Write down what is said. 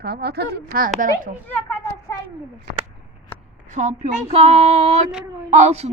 Tamam at hadi. Ha ben atıyorum. 500'e kadar sen bilirsin. Şampiyon kart. Alsın.